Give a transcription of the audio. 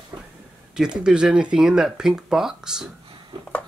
Do you think there's anything in that pink box?